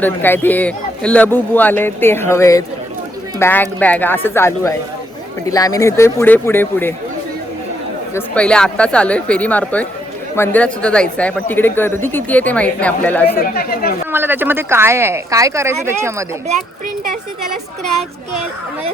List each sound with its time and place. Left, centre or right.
0.0 s a man's voice: centre
8.1 s speech: centre
13.4 s speech: left
14.1 s speech: centre